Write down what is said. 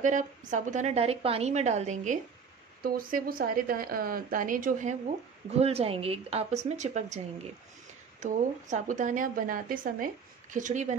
अगर आप साबूदाना डायरेक्ट पानी में डाल देंगे तो उससे वो सारे दाने जो हैं वो घुल जाएंगे, आपस में चिपक जाएंगे। तो साबूदाना बनाते समय, खिचड़ी।